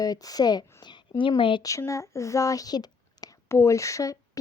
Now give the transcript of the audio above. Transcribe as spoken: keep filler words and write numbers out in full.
Це Німеччина, Захід, Польща.